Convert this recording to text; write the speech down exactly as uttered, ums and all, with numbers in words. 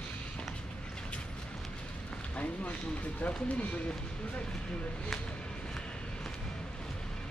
Eigentlich mal schon.